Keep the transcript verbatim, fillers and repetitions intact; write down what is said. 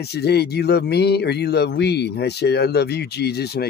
I said, hey, do you love me or do you love weed? And I said, I love you, Jesus. And I